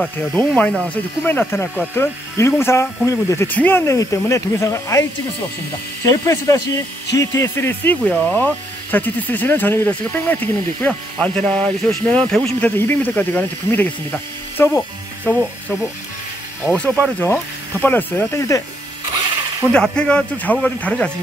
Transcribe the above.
같아요. 너무 많이 나와서 이제 꿈에 나타날 것 같은 104 019인데 중요한 내용이기 때문에 동영상을 아예 찍을 수가 없습니다. 자, FS-GT3C고요. 자, GT3C는 전용이 됐으니까 백라이트 기능도 있고요. 안테나 이렇게 세우시면 150m에서 200m까지 가는 제품이 되겠습니다. 서보, 서보, 서보. 서보 빠르죠? 더 빨랐어요. 땡길 때. 근데 앞에가 좀 좌우가 좀 다르지 않습니까?